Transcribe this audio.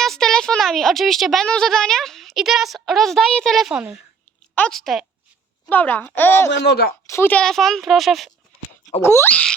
Z telefonami. Oczywiście będą zadania. I teraz rozdaję telefony. Od te. Dobra. O, moja noga. Twój telefon, proszę. Ała.